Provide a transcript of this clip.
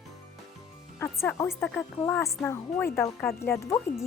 А це ось така класна гойдалка для двох.